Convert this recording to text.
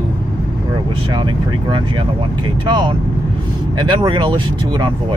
where it was sounding pretty grungy on the 1K tone. And then we're going to listen to it on voice.